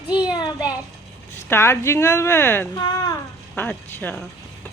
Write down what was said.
Jingle bell. Star jingle bell. হ্যাঁ। আচ্ছা।